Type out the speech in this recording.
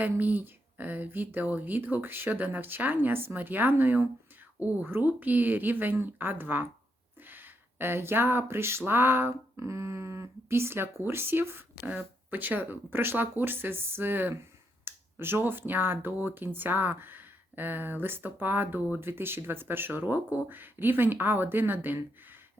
Мій відеовідгук щодо навчання з Мар'яною у групі рівень А2. Я прийшла після курсів, пройшла курси з жовтня до кінця листопаду 2021 року, рівень А1-1.